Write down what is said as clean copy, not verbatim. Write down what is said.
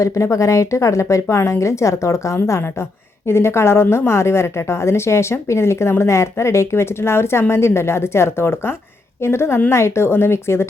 പരിപ്പിന് പകരമായിട്ട് കടലപ്പരിപ്പാണെങ്കിലും ചേർത്ത് കൊടുക്കാവുന്നതാണ് കേട്ടോ. ഇതിന്റെ കളറൊന്ന് മാറി വരട്ടെ കേട്ടോ. അതിന് ശേഷം പിന്നെ ഇതിലേക്ക് നമ്മൾ നേരത്തെ റെഡിയാക്കി വെച്ചിട്ടുള്ള ആ ഒരു ചമ്മന്തി ഉണ്ടല്ലോ, അത് ചേർത്ത് കൊടുക്കാം. എന്നിട്ട് നന്നായിട്ട് ഒന്ന് മിക്സ് ചെയ്തിട്ട്.